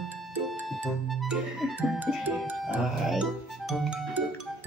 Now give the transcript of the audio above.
はい。